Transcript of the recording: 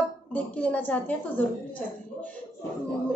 देख के लेना चाहते हैं तो ज़रूर चेक करें।